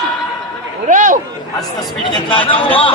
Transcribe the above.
मस्त स्पीड घेतला.